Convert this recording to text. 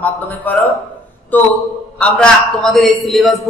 মাধ্যমে পারো। তো আমরা তোমাদের এই সিলেবাস।